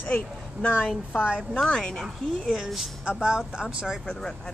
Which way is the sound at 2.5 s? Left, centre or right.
Centre.